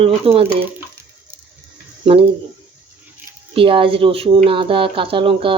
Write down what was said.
বলবো তোমাদের, মানে পেঁয়াজ, রসুন, আদা, কাঁচা লঙ্কা।